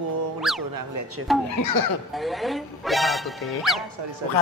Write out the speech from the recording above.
Luto na ang leche flan. Bukato, te. Sorry, sorry.